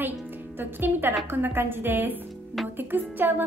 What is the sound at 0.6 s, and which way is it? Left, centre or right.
A woman's voice, right.